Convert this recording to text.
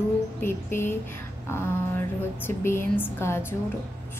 পেঁপে আর হচ্ছে বিনস, গাজর।